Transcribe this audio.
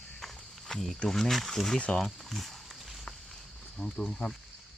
นี่อีกตุ่มหนึงตุ่มที่สอง สองตุ่มครับ